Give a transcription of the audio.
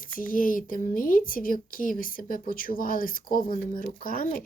З цієї темниці, в якій ви себе почували скованими руками.